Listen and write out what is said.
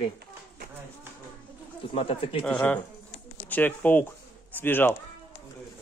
Тут мотоциклист еще был. Человек-паук сбежал.